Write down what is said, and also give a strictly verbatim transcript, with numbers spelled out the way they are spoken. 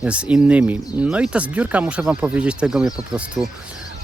z innymi. No i ta zbiórka, muszę Wam powiedzieć, tego mnie po prostu